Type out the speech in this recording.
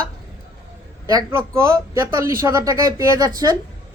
1,43,000 টাকায় পেয়ে যাচ্ছেন।